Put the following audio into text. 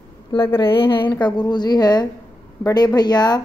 लग रहे हैं। इनका गुरुजी है बड़े भैया।